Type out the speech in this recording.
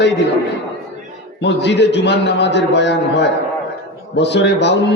দিলাম। মসজিদে জুমার নামাজের বয়ান হয় বছরে 52।